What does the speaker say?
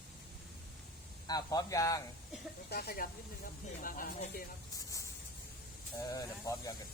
อ่ะพร้อมยัง หลวงตาขยับนิดนึงครับ โอเคครับ เออเดี๋ยวพร้อมยังกัน